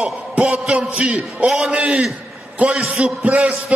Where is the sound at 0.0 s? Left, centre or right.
Right.